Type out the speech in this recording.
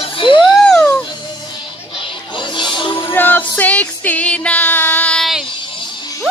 Woo! Of 69.